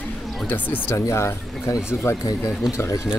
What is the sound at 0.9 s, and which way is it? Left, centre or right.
Speech, left.